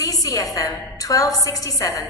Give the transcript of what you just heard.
CCFM 1267.